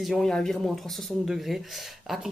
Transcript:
Il y a un virement à 360 degrés.